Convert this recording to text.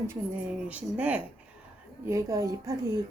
건축님이신데 얘가 이파리.